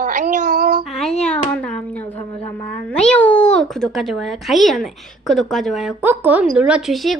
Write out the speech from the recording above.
안녕. 안녕. 다음 영상에서 만나요. 구독과 좋아요 가기 전에 구독과 좋아요 꼭꼭 눌러주시고.